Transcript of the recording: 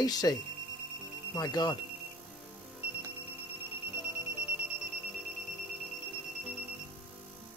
AC. My God.